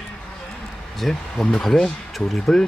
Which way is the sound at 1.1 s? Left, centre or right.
Centre.